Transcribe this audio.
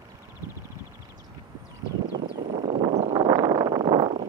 (no speech)